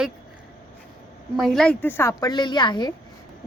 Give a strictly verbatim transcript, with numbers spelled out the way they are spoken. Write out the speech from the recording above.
एक महिला इथे सापडलेली आहे.